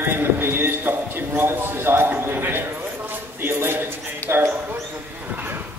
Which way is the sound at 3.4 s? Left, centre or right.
Right.